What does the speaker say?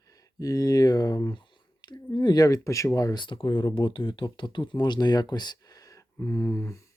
І ну, я відпочиваю з такою роботою. Тобто тут можна якось.